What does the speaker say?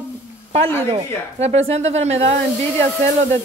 Pálido. Representa enfermedad, envidia, celos,